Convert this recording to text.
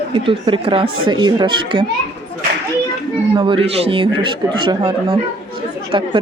І тут прикраси, іграшки. Новорічні іграшки, дуже гарно. Так.